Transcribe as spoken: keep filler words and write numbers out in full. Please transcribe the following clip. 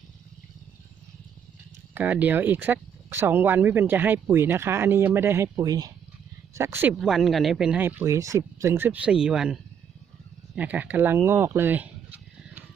ก็เดี๋ยวอีกสักสองวันพี่เป็นจะให้ปุ๋ยนะคะ อันนี้ยังไม่ได้ให้ปุ๋ย สักสิบวันก่อนนี้เป็นให้ปุ๋ยสิบถึงสิบสี่วัน นะคะกำลังงอกเลย